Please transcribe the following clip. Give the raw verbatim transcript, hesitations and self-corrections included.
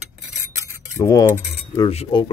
The wall, there's open.